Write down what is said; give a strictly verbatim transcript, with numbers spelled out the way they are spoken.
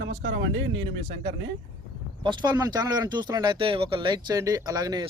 నమస్కారం అండి, నేను మీ శంకర్ని. First of all మన ఛానల్ ఎవరైనా చూస్తున్నట్టయితే ఒక లైక్ చేయండి, అలాగనే.